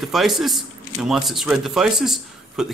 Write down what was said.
The faces, and once it's read the faces, put the